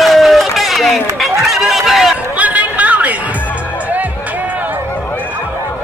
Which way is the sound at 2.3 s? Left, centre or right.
Right.